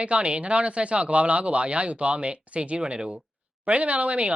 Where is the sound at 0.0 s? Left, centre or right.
Right.